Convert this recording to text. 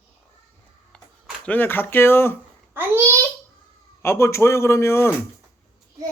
저 그냥 갈게요. 아니. 아, 뭘 줘요 그러면.